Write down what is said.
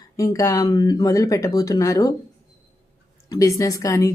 ఇంకా మొదలు పెట్టబోతున్నారు. బిజినెస్ కానీ.